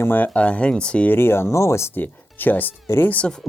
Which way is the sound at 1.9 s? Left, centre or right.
Left.